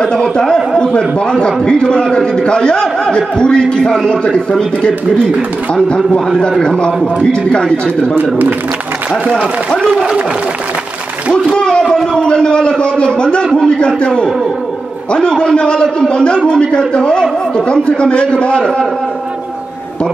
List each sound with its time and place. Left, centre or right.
0.0 s a man's voice: left
11.5 s a sound: left
11.9 s a man's voice: centre